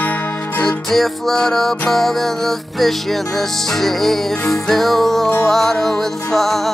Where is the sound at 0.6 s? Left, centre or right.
Centre.